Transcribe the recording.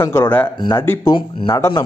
சங்கரோட நடிப்பும் நடனம்.